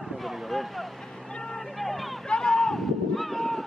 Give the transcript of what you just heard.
Not going to go in.